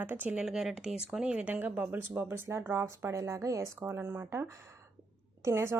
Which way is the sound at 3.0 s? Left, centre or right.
Right.